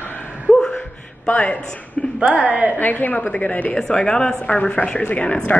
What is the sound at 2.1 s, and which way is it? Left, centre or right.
Speech, centre.